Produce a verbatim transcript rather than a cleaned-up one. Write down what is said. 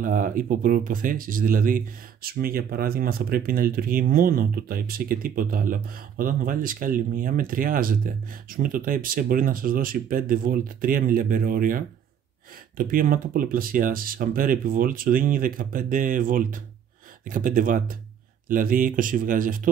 Αλλά υπό προϋποθέσεις, δηλαδή, ας πούμε, για παράδειγμα, θα πρέπει να λειτουργεί μόνο το Type-C και τίποτα άλλο. Όταν βάλεις κι άλλη μία, μετριάζεται. Ας πούμε, το Type-C μπορεί να σας δώσει πέντε βολτ τρία μιλιαμπερόρια, το οποίο άμα το πολλαπλασιάσεις αμπέρ επί βολτ σου δίνει δεκαπέντε βολτ, δεκαπέντε βατ. Δηλαδή είκοσι βγάζει αυτό.